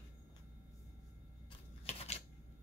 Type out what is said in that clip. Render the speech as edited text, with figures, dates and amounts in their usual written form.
(no speech)